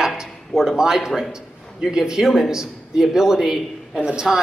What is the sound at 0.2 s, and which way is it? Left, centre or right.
A man's voice, centre.